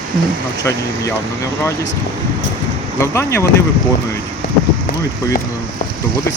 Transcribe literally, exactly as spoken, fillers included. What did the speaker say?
Навчання їм явно не в радість. Завдання вони виконують. Ну, відповідно, доводиться.